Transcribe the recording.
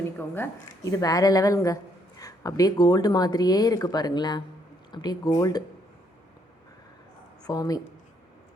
பண்ணிக்கோங்க. இது வேறு லெவலுங்க. அப்படியே கோல்டு மாதிரியே இருக்குது பாருங்களேன். அப்படியே கோல்டு ஃபார்மிங்.